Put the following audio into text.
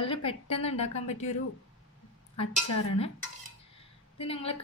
വളരെ പെട്ടെന്ന് ഉണ്ടാക്കാൻ പറ്റിയൊരു അച്ചാറാണ്. ഇത് ഞങ്ങൾ.